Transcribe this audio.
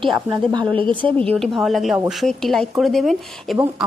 আপনাদের ভালো লেগেছে। ভিডিওটি ভালো লাগলে অবশ্যই একটি লাইক করে দেবেন এবং।